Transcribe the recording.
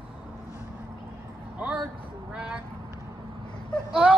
Hard crack. Oh!